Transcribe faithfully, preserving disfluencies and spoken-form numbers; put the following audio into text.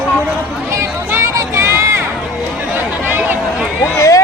มาเด้อจ้า